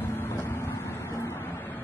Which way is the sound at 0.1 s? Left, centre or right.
Left.